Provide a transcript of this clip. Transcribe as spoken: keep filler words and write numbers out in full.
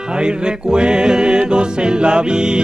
Hay recuerdos en la vida.